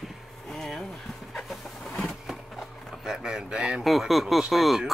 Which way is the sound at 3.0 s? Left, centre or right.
Centre.